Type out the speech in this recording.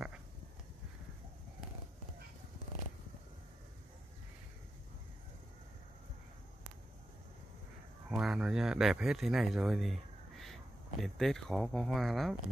Hoa nó đẹp hết thế này rồi thì đến Tết khó có hoa lắm.